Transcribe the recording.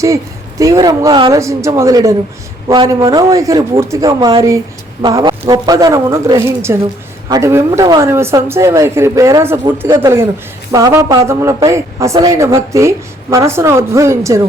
తీవ్రంగా ఆలోచించ మొదలెడెను. వాని మనోవైఖరి పూర్తిగా మారి బాబా గొప్పదనమును గ్రహించెను. అటు వెంబట వాని సంశయ వైఖరి పేరాస పూర్తిగా తొలగెను. బాబా పాదములపై అసలైన భక్తి మనసున ఉద్భవించెను.